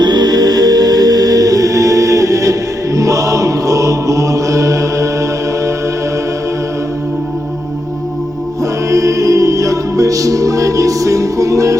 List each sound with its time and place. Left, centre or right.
0.0 s music: right
8.9 s music: right